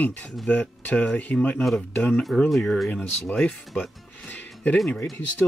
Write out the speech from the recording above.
That he might not have done earlier in his life, but at any rate, he's still